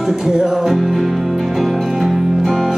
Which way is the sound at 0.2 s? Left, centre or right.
Centre.